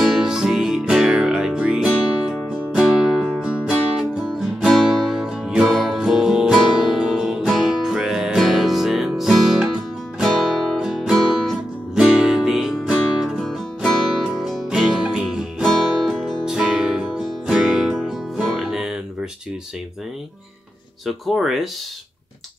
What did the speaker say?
Is the air I breathe. Your holy presence living in me. 2, 3, 4, and then verse 2, same thing. So chorus.